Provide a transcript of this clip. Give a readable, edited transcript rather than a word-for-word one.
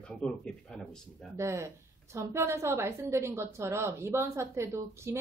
강도 높게 비판하고 있습니다. 네, 전편에서 말씀드린 것처럼 이번 사태도.